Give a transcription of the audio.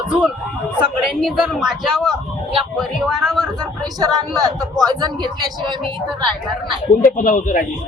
अजून सगळ्यांनी जर माझ्यावर, या परिवारावर जर प्रेशर आणलं तर पॉयझन घेतल्याशिवाय मी इथं राहणार नाही. कोणत्या पदावर होते राजेश?